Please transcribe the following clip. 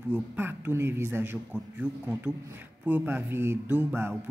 Pou yo pa tounen vizaj yo kont ou, pou yo pa vire do ba ou.